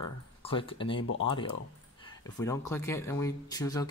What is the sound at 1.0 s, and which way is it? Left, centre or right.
Speech, left.